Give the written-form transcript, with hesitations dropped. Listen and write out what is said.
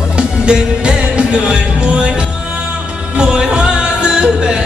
Đêm đêm người mùi hương, mùi hoa dư.